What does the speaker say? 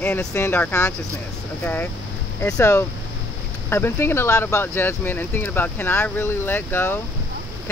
And ascend our consciousness, okay? And so I've been thinking a lot about judgment and thinking about, can I really let go?